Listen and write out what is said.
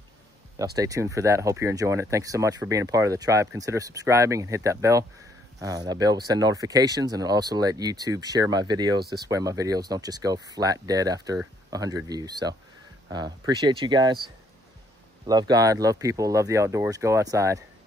Y'all stay tuned for that. Hope you're enjoying it. Thanks so much for being a part of the tribe. Consider subscribing and hit that bell. That bell will send notifications, and it'll also let YouTube share my videos. This way my videos don't just go flat dead after 100 views. So appreciate you guys. Love God, love people, love the outdoors. Go outside.